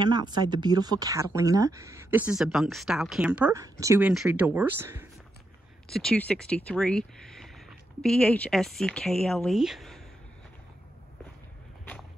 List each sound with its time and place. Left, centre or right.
0.0 s speech: centre